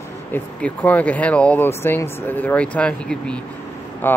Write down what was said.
If Corwin could handle all those things at the right time, he could be.